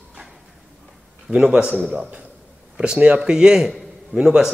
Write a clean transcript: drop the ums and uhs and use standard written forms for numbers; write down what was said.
विनोबा से मिलो आप। प्रश्न आपका ये है, विनोबा से।